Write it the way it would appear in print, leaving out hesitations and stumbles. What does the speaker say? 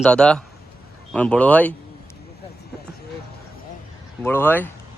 দাদা, আমার বড় ভাই, বড় ভাই।